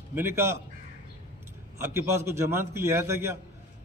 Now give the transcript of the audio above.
मैंने कहा आपके पास कोई जमानत के लिए आया था क्या?